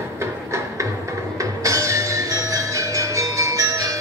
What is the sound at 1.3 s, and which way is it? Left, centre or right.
Music, right.